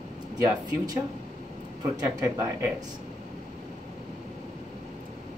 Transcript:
Their future protected by us.